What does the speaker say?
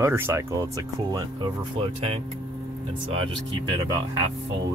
Motorcycle, it's a coolant overflow tank, and so I just keep it about half full.